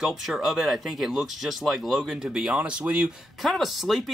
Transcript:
Sculpture of it. I think it looks just like Logan, to be honest with you. Kind of a sleepy